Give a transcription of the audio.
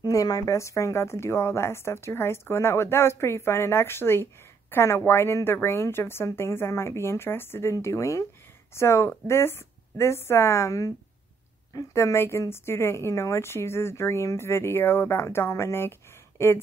And then my best friend got to do all that stuff through high school, and that was pretty fun. It actually kind of widened the range of some things I might be interested in doing. So this the Megan student, you know, achieves his dream video about Dominic.